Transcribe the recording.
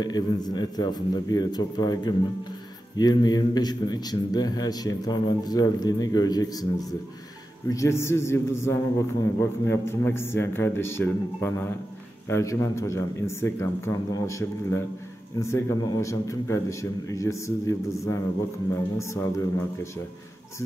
Evinizin etrafında bir yere toprağa gömün. 20-25 gün içinde her şeyin tamamen düzeldiğini göreceksinizdir. Ücretsiz yıldızname bakımı yaptırmak isteyen kardeşlerim bana Ercüment Hocam Instagram kanalından ulaşabilirler. Instagram'dan ulaşan tüm kardeşlerimin ücretsiz yıldızname bakımlarını sağlıyorum arkadaşlar. Siz